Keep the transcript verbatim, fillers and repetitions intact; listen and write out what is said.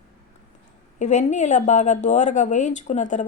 ఇవన్నీ ఇలా బాగా దోరగా వేయించుకున్న తర్వాత.